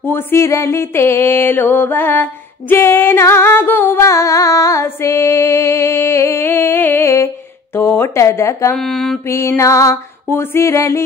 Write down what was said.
ಉಸಿರಲಿ ತೇಲುವ ಜೇನಾಗುವ ಆಸೆ, ತೋಟದ ಕಂಪಿನ ಉಸಿರಲಿ.